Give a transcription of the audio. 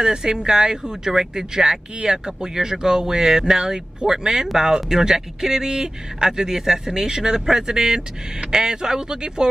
The same guy who directed Jackie a couple years ago with Natalie Portman about, you know, Jackie Kennedy after the assassination of the president. And so I was looking forward